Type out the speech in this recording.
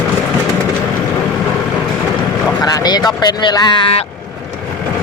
ขณะนี้ก็เป็นเวลา